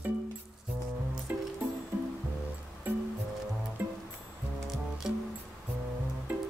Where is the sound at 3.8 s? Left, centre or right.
Right.